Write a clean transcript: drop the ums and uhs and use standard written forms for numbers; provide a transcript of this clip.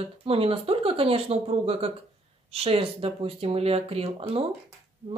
Ну, не настолько, конечно, упруго, как шерсть, допустим, или акрил, но.